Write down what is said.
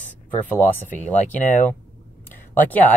for philosophy. Like, you know, like, yeah,